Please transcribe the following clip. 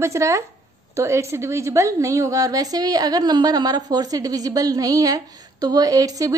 बच रहा है, तो 8 से डिविजिबल नहीं होगा। और वैसे भी अगर नंबर हमारा 4 से डिविजिबल नहीं है तो वो 8 से भी